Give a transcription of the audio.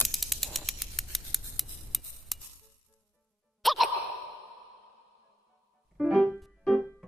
(no speech)